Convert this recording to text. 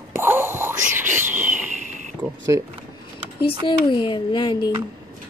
Go say it. Houston, we have landing.